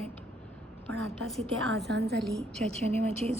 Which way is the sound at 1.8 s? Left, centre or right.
Right.